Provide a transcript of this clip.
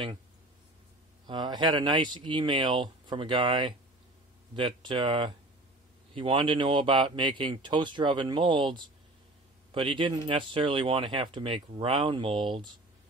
I had a nice email from a guy that he wanted to know about making toaster oven molds, but he didn't necessarily want to have to make round molds.